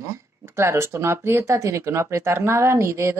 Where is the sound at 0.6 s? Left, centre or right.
Right.